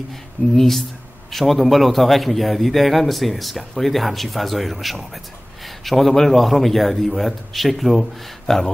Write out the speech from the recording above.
نیست. شما دنبال اتاقک می‌گردی، دقیقا مثل این اسکن باید همچین فضایی رو به شما بده. شما دنبال راهرو می‌گردی، باید شکل و در واقع.